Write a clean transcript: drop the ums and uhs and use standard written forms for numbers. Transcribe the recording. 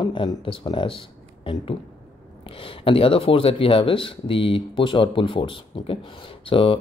And this one as N2. And the other force that we have is the push or pull force. Okay, so